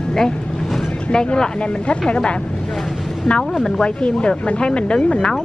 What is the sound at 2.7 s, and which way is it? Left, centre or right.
Vehicle, centre.